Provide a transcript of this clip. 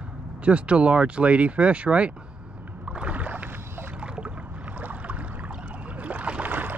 Just a large ladyfish, right?